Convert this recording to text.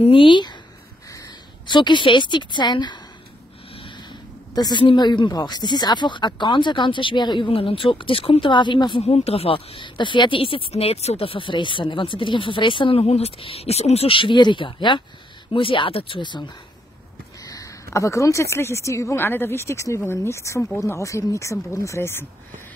Nie so gefestigt sein, dass du es nicht mehr üben brauchst. Das ist einfach eine ganz, ganz schwere Übung. Und so, das kommt aber auch immer auf den Hund drauf an. Der Ferdi ist jetzt nicht so der Verfressene. Wenn du natürlich einen verfressenen Hund hast, ist es umso schwieriger. Ja? Muss ich auch dazu sagen. Aber grundsätzlich ist die Übung eine der wichtigsten Übungen. Nichts vom Boden aufheben, nichts am Boden fressen.